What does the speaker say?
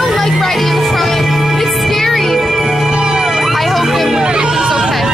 Don't like riding in the front. It's scary. I hope that everything's okay.